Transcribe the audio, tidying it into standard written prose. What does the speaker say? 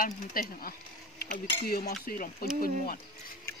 ម្ទេសទាំងអស់ហើយវាគៀមកស៊ីឡំពេញពេញមាត់។